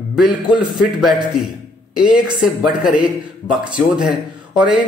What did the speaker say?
बिल्कुल फिट बैठती है। एक से बढ़कर एक बकचोद है और।